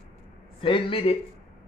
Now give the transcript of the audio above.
Send mi deh.